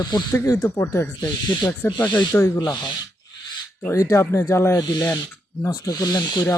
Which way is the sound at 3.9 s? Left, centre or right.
Left.